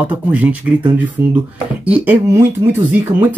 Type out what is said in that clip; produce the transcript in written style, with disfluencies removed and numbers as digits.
Com gente gritando de fundo. E é muito, muito zica, muito.